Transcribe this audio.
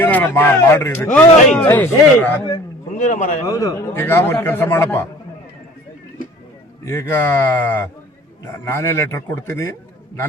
ಏನಾರ ಮಾಡ್ರಿ ಇದಕ್ಕೆ. ಈಗ ಒಂದ್ ಕೆಲಸ ಮಾಡಪ್ಪ, ಈಗ ನಾನೇ ಲೆಟರ್ ಕೊಡ್ತೀನಿ.